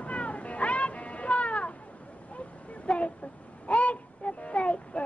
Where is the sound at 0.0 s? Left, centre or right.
Left.